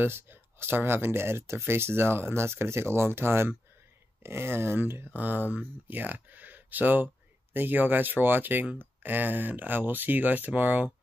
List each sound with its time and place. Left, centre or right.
0.0 s speech: right